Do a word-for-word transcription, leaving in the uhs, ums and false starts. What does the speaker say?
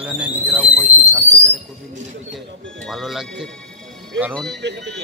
নিজেরা উপস্থিত থাকতে পেরে খুবই নিজেদেরকে ভালো লাগছে, কারণ।